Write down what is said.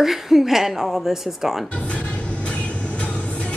When all this is gone.